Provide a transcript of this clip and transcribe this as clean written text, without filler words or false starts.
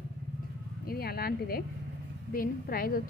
ఇది అలాంటిదే. దీని ప్రైస్.